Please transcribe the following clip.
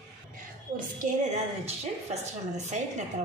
ஒரு ஸ்கேல் ஏதாவது வச்சுட்டு ஃபஸ்ட்டு நம்ம அந்த சைடில் இருக்கிற